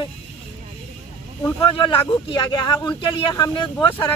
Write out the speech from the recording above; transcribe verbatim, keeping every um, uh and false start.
उनको जो लागू किया गया है, उनके लिए हमने बहुत सारा।